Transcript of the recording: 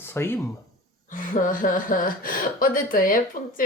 Sayayım mı? O detayı hep unutuyorum.